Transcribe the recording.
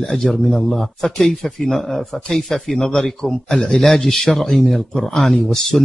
الأجر من الله، فكيف في نظركم العلاج الشرعي من القرآن والسنة؟